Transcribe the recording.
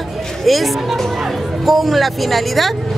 Es con la finalidad